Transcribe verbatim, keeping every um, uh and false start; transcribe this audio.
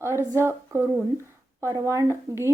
अर्ज करून परवानगी.